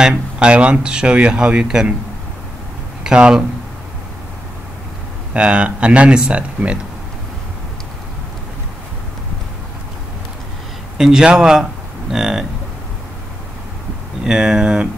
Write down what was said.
I want to show you how you can call a non-static method. In Java,